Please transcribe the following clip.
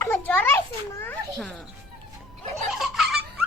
আমার জ্বর আইছে মা। হ্যাঁ।